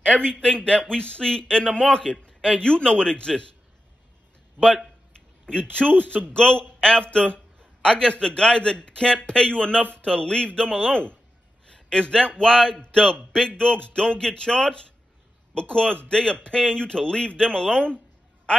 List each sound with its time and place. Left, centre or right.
0.0 s a man's voice: left
5.5 s a man's voice: left